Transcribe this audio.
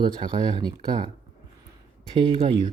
작아야 하니까 k가 6.